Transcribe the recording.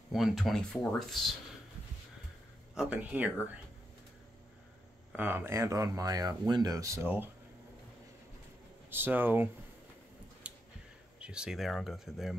1/24ths up in here, and on my windowsill. So, as you see there, I'll go through there.